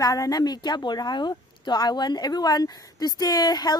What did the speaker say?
रहा है ना मैं क्या बोल रहा हूँ। तो I want everyone to stay healthy.